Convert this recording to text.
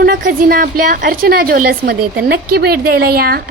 पूर्ण खजिना आपल्या अर्चना ज्वेलर्समध्ये, तर नक्की भेट द्यायला या.